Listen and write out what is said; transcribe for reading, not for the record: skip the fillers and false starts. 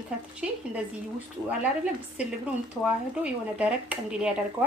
ከትቼ እንደዚህ ውስጡ አለ አይደለ ብስል ብሎ ተዋህዶ የሆነ ደረቅ እንዲል ያደርገዋል።